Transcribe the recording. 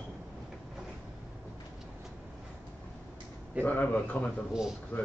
I have a comment on Holt, because